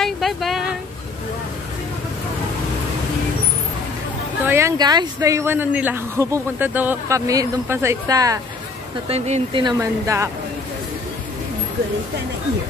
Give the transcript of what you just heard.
Bye-bye! So, ayan guys, naiwan na nila ako. Pupunta daw kami doon pa sa isa. Sa 10 naman daw.